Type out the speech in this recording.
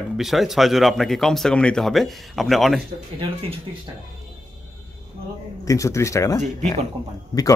বিষয়, 6 জোড়া আপনাকে কমসে কম নিতে হবে। আপনি অনেক, এটা হলো 330 টাকা। 330 টাকা না? জি, বিকন কোম্পানি।